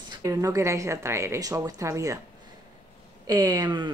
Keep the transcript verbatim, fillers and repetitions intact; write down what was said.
Pero no queráis atraer eso a vuestra vida. Eh,